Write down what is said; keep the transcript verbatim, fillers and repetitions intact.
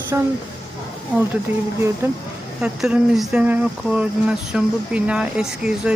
Oldu diye biliyordum. Yatırım izleme ve koordinasyon, bu bina eski.